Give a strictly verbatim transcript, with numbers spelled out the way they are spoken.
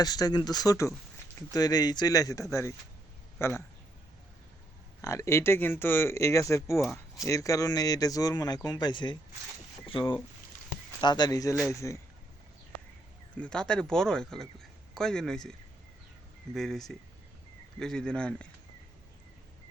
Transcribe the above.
গাছটা কিন্তু ছোট, কিন্তু এটা এই চলে আসে তাড়াতাড়ি কলা। আর এইটা কিন্তু এই গাছের পোয়া, এর কারণে এটা জোর মনে হয় কম পাইছে, তো তাড়াতাড়ি চলে আসে। কিন্তু তাড়াতাড়ি বড় হয় কলাগুলো। কয়দিন হয়েছে বের হয়েছে? বেশি দিন হয় নাই।